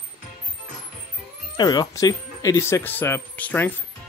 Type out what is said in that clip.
There we go. See? 86 strength.